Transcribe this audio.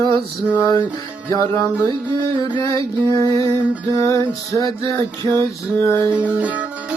Yaralı yüreğim dönse de közü.